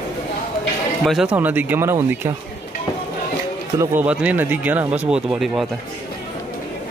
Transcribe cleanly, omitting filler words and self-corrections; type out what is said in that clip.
भाई साहब थोड़ा दिख गया, मैंने वो दिखा, चलो कोई बात नहीं, ना दिख गया ना, बस बहुत बड़ी बात है।